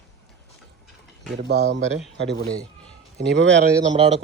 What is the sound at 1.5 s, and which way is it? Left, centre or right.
A man's voice, right.